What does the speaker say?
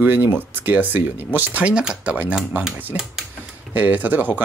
上にもつけやすいように、もし足りなかった場合、万が一ね、例えば他